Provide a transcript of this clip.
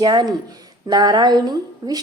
Narayani.